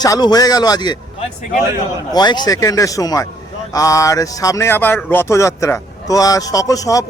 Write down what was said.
চালু হয়ে গেল আজকে কয়েক সেকেন্ডের সময়। আর সামনে আবার রথযাত্রা, তো সকল সব।